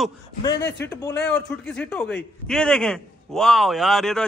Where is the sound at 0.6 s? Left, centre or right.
Left.